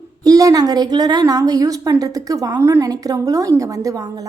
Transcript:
இல்லை நாங்கள் ரெகுலராக நாங்கள் யூஸ் பண்ணுறதுக்கு வாங்கணும்னு நினைக்கிறவங்களும் இங்கே வந்து வாங்கலாம்.